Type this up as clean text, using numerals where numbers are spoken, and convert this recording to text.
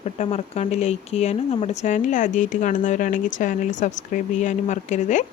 മറക്കാണ്ട് like ചെയ്യാനും നമ്മുടെ channel ആദ്യമായിട്ട് കാണുന്നവരാണെങ്കിൽ ചാനൽ സബ്സ്ക്രൈബ് ചെയ്യാനും മറക്കരുത്.